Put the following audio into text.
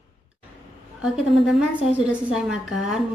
Oke teman-teman, saya sudah selesai makan.